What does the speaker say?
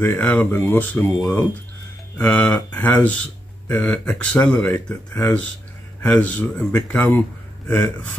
The Arab and Muslim world has accelerated, has become.